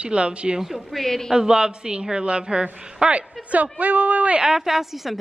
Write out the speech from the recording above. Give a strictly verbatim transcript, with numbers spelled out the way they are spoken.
She loves you. So pretty. I love seeing her love her. All right, so wait, wait, wait, wait. I have to ask you something.